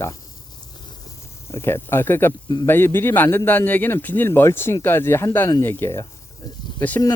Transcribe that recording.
이렇게. 그러니까 미리 만든다는 얘기는 비닐 멀칭까지 한다는 얘기예요. 심는.